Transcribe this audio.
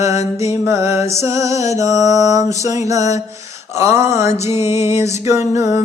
Efendime selam söyle, aciz gönlüm.